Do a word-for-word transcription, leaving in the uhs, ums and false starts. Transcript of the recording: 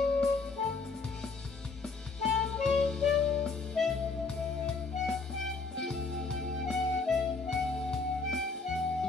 (no speech)